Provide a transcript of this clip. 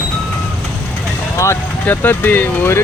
അറ്റത്തെത്തി. ഒരു